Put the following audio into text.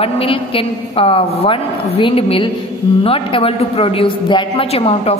One windmill not able to produce that much amount of.